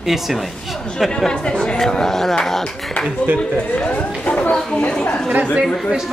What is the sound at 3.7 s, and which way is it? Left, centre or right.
Speech, left.